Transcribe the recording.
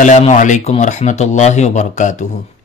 Assalamu alaikum warahmatulláhi wabarakátuhu.